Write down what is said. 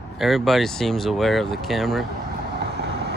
Everybody seems aware of the camera.